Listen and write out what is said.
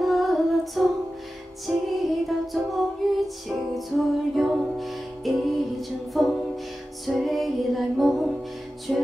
了痛，祈祷终于起作用，一阵风吹来梦，却。